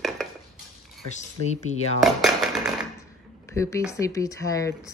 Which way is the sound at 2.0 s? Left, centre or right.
Centre.